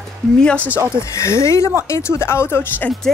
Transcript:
Mias is altijd helemaal into de autootjes en